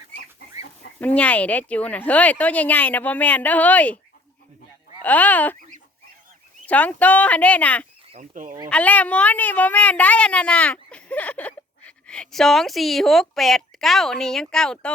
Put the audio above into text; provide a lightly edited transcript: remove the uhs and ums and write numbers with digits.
มันใหญ่เด้จูน่ะ เฮ้ย โตใหญ่ๆ น่ะบ่แม่นเด้อเฮ้ย เออ สองโตหั่นเด้น่ะ สองโต อันแรกหมอนี่บ่แม่นได้อันนั้นน่ะ สอง สี่ หก แปด เก้า นี่ยังเก้าโต